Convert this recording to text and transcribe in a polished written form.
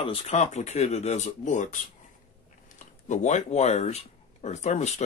Not as complicated as it looks. The white wires are thermostat.